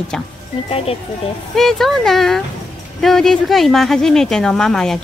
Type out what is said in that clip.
ちゃん。 2ヶ月です。そうなん。どうですか、今初めてのママや。